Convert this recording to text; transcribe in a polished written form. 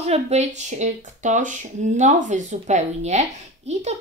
Może być ktoś nowy zupełnie i to.